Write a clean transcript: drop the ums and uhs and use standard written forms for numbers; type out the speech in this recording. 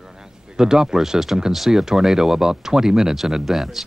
The Doppler system can see a tornado about 20 minutes in advance.